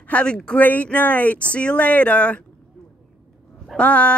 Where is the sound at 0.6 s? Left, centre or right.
Left.